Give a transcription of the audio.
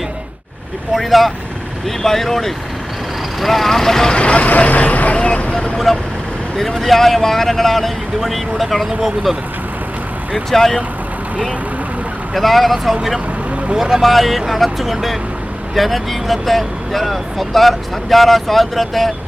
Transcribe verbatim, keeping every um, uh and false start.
ഇപ്പോഴിതാ ഈ ബൈറോഡ് ഇവിടെ ആമ്പല്ലൂർ നാഷണൽ ഹൈവേയിൽ പണി നടക്കുന്നത് മൂലം നിരവധിയായ വാഹനങ്ങളാണ് ഇതുവഴിയിലൂടെ കടന്നു പോകുന്നത്. തീർച്ചയായും ഈ ഗതാഗത സൗകര്യം പൂർണ്ണമായി അടച്ചുകൊണ്ട് ജനജീവിതത്തെ, ജന സ്വന്ത സഞ്ചാര സ്വാതന്ത്ര്യത്തെ.